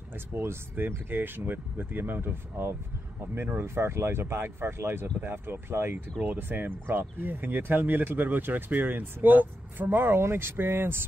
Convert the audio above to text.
I suppose, the implication with the amount of mineral fertilizer, bag fertilizer that they have to apply to grow the same crop. Yeah. Can you tell me a little bit about your experience? Well, from our own experience,